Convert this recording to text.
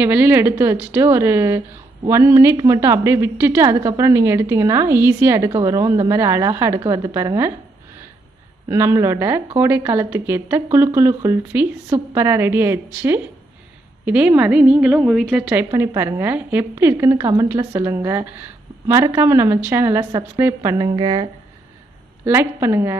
வெளியில் எடுத்து வச்சுட்டு ஒரு 1 மினிட் மட்டும் அப்படியே விட்டுட்டு அதுக்கப்புறம் நீங்கள் எடுத்தீங்கன்னா ஈஸியாக எடுக்க வரும். இந்த மாதிரி அழகாக எடுக்க வருது பாருங்கள். நம்மளோட கோடை காலத்துக்கு ஏற்ற குளு குளு குல்ஃபி சூப்பராக ரெடி ஆயிடுச்சு. இதே மாதிரி நீங்களும் உங்கள் வீட்டில் ட்ரை பண்ணி பாருங்கள். எப்படி இருக்குன்னு கமெண்ட்டில் சொல்லுங்கள். மறக்காமல் நம்ம சேனலை சப்ஸ்கிரைப் பண்ணுங்கள், லைக் பண்ணுங்கள்.